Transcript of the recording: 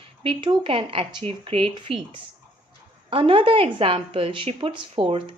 we too can achieve great feats. Another example she puts forth